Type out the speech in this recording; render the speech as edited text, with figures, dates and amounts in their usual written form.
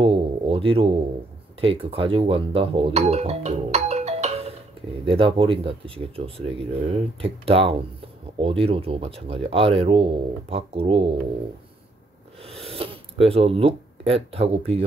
어디로 take 가지고 간다. 어디로? 밖으로. 오케이. 내다 버린다 뜻이겠죠. 쓰레기를. Take down 어디로 줘? 마찬가지. 아래로, 밖으로. 그래서 look at 하고 비교.